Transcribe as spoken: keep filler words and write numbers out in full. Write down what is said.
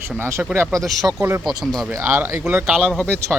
আশা করি আপনাদের সকলের পছন্দ হবে। আর এগুলোর কালার হবে ছয়।